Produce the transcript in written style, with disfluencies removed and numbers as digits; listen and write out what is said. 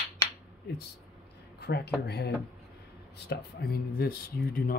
It's crack your head stuff. I mean, this, you do not